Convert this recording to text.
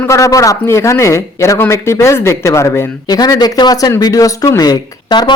করার পর আপনি এখানে এরকম একটি পেজ দেখতে পারবেন। এখানে দেখতে পাচ্ছেন videos to make. তারপর